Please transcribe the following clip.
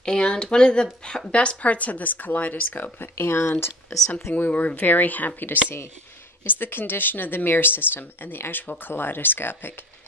And one of the best parts of this kaleidoscope, and something we were very happy to see, is the condition of the mirror system and the actual kaleidoscopic